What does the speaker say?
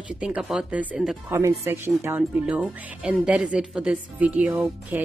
You think about this in the comment section down below. And that is it for this video.